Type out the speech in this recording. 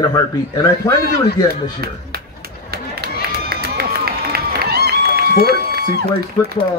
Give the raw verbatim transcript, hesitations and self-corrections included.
A heartbeat, and I plan to do it again this year. Sports, he plays football.